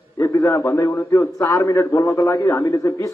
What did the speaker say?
एक दुईजना भन्दै हुनुहुन्थ्यो 4 मिनट बोल्नको लागि हामीले चाहिँ 20।